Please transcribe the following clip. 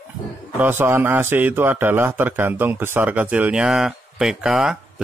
Rosokan AC itu adalah tergantung besar kecilnya PK,